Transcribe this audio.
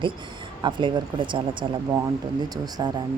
ఆ ఫ్లేవర్ కూడా చాలా చాలా బాగుంటుంది. చూసారా?